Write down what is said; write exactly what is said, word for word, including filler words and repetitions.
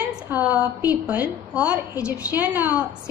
Uh, people or Egyptian uh,